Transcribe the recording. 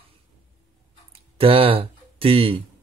Dadi.